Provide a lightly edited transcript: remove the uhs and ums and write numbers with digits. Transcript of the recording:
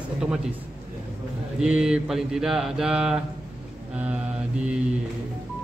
Otomatis. Jadi paling tidak ada di.